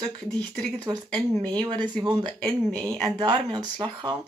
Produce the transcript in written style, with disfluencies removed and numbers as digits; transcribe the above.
Die getriggerd wordt in mij, wat is die wonde in mij? En daarmee aan de slag gaan.